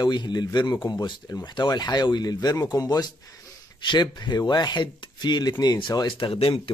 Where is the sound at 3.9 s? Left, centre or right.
Left.